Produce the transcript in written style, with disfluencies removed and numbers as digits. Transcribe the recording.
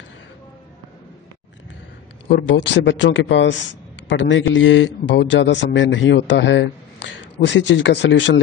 और बहुत से बच्चों के पास पढ़ने के लिए बहुत ज़्यादा समय नहीं होता है। उसी चीज़ का सल्यूशन।